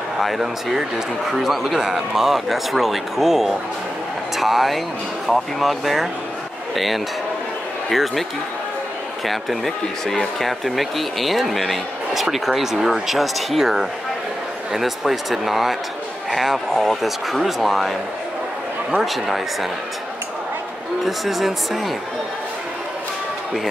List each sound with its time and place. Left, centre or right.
0.2 s speech: centre
19.0 s speech: centre
21.0 s speech: centre